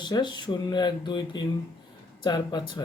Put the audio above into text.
শেষ 0123456।